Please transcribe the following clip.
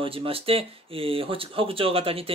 じまして、北朝方に。